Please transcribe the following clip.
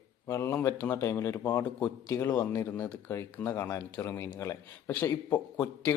വെള്ളം വറ്റുന്ന ടൈമിൽ ഒരുപാട് കൊറ്റികൾ വന്നിരുന്ന് ഇത് കഴിക്കുന്ന കാണാൻ ചെറുമീനുകളെ. പക്ഷേ ഇപ്പോൾ കൊറ്റികൾ.